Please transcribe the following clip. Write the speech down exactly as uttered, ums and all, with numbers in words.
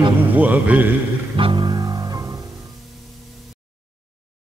A ver.